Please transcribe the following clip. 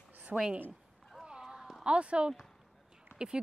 swinging. Also, if you